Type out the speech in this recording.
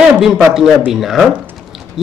அப்படின்னு பார்த்தீங்க அப்படின்னா,